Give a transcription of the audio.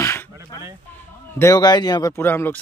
देखो गाइस यहाँ पर पूरा हम लोग।